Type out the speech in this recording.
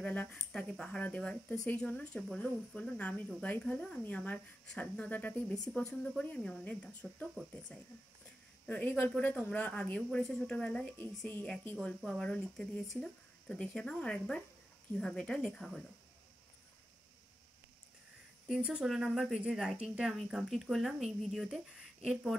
বেলা তাকে পাহারা দেওয়ায়। তো সেই জন্য সে বললো, উল্ফ বললো, না, আমি রোগাই ভালো, আমি আমার স্বাধীনতাটাকেই বেশি পছন্দ করি, আমি অন্যের দাসত্ব করতে চাই না। তো এই গল্পটা তোমরা আগেও পড়েছো ছোটোবেলায়, এই সেই একই গল্প আবারও লিখতে দিয়েছিল। তো দেখে নাও আরেকবার কীভাবে এটা লেখা হলো। 316 নম্বর পেজের রাইটিংটা আমি কমপ্লিট করলাম এই ভিডিওতে। এরপর।